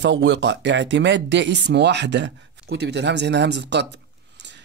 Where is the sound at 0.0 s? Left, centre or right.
Right.